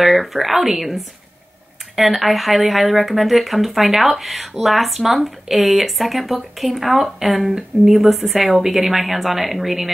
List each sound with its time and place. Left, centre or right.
0.0 s speech: centre